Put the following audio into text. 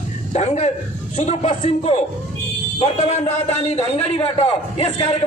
सुदूरपश्चिमको वर्तमान राजधानी धनगढीबाट यस कार्यक्रम।